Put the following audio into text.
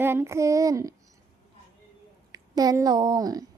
ลื่อนขึ้น เลื่อนลง